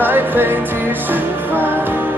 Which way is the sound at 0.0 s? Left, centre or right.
Right.